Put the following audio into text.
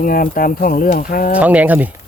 งามตามท้องเรื่องครับ ท้องแดงครับนี่